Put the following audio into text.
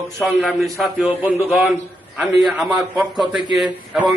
সংগ্রামী সাথী ও বন্ধুগণ, আমি আমার পক্ষ থেকে এবং